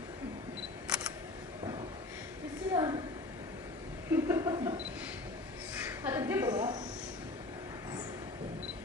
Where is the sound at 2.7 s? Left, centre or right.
Centre.